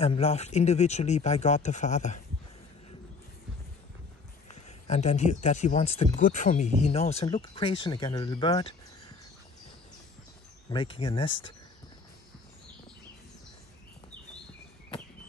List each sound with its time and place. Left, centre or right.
0.0 s speech: left
4.6 s speech: left
10.7 s speech: centre